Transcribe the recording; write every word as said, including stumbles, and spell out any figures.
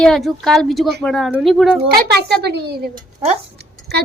હજુ કાલ બીજું કોઈક બનાવવાનું નહીં પૂરો. કાલ પાસ્તા બની. હા. કાલ.